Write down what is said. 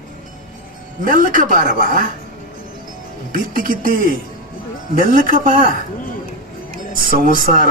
ಮೆಲ್ಲಕ ಬಾರವಾ, ಬಿದ್ದಿಗಿದ್ದಿ ಮೆಲ್ಲಕ ಬಾ. ಸಂಸಾರ.